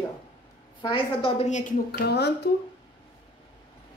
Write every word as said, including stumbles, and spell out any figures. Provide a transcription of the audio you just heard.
Ó. Faz a dobrinha aqui no canto.